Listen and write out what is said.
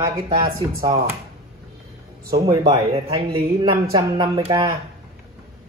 Makita xịn sò. Số 17 này, thanh lý 550k.